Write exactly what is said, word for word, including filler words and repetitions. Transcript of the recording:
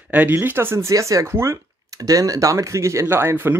Äh, die Lichter sind sehr, sehr cool, denn damit kriege ich endlich einen vernünftigen